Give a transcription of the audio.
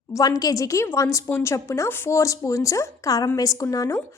1 కేజీకి 1 స్పూన్ చొప్పున 4 స్పూన్స్ కారం వేసుకున్నాను.